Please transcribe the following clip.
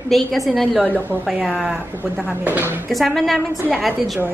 Day kasi ng lolo ko, kaya pupunta kami doon. Kasama namin sila Ate Joy.